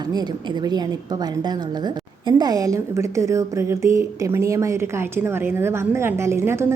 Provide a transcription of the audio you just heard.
പറഞ്ഞു തരും ഇതുവഴിയാണ് ഇപ്പോൾ വരേണ്ടതെന്നുള്ളത്. എന്തായാലും ഇവിടുത്തെ ഒരു പ്രകൃതി രമണീയമായ ഒരു കാഴ്ച എന്ന് പറയുന്നത് വന്ന് കണ്ടാൽ ഇതിനകത്തൊന്നും.